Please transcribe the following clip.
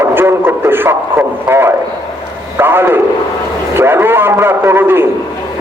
অর্জন করতে সক্ষম হয়, তাহলে কেন আমরা কোনোদিন